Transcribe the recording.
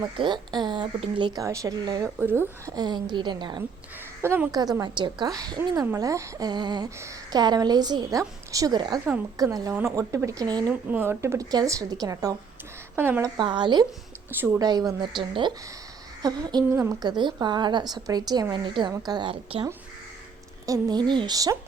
നമുക്ക് പുഡിങ്ങിലേക്ക് ആവശ്യമുള്ള ഒരു ഇൻഗ്രീഡിയന്റാണ്. അപ്പോൾ നമുക്കത് മാറ്റി വെക്കാം. ഇനി നമ്മൾ കാരമലൈസ് ചെയ്ത ഷുഗർ അത് നമുക്ക് നല്ലോണം ഒട്ടിപ്പിടിക്കാതെ ശ്രദ്ധിക്കണം കേട്ടോ. അപ്പോൾ നമ്മൾ പാല് ചൂടായി വന്നിട്ടുണ്ട്. അപ്പം ഇനി നമുക്കത് പാട സെപ്പറേറ്റ് ചെയ്യാൻ വേണ്ടിയിട്ട് നമുക്കത് അരയ്ക്കാം. എന്നതിന് ശേഷം.